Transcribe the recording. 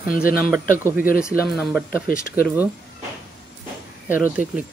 যে নাম্বারটা কপি করেছিলাম নাম্বারটা পেস্ট করব, অ্যারোতে ক্লিক।